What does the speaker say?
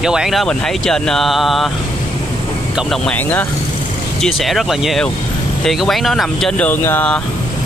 Cái quán đó mình thấy trên cộng đồng mạng á chia sẻ rất là nhiều. Thì cái quán đó nằm trên đường.